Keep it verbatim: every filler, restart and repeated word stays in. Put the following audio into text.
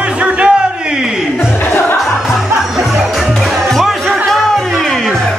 Where's your daddy? Where's your daddy?